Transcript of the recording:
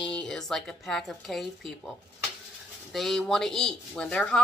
Is like a pack of cave people. They want to eat. When they're hungry.